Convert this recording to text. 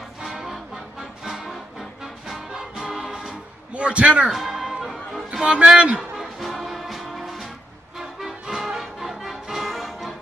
More tenor. Come on, man.